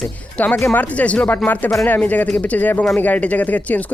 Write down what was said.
তো আমাকে মারতে চাইছিল, বাট মারতে পারে না। আমি জায়গা থেকে বেঁচে যাই এবং আমি গাড়িটি জায়গা থেকে চেঞ্জ।